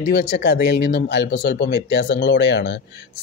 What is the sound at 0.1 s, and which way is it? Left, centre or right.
Speech, left.